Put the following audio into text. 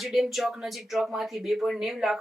Dam ચોક નજીક ટ્રકમાંથી 2.90 લાખ.